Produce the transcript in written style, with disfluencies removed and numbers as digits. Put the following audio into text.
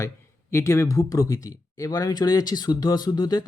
এটি হবে ভূপ্রকৃতি। এবার আমি চলে যাচ্ছি শুদ্ধ অশুদ্ধতে।